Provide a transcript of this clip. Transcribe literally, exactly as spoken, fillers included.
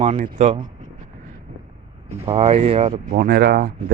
সম্মানিত ভাই আর বোনেরা।